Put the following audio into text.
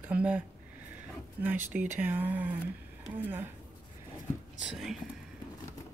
Come back. Nice detail on the, let's see.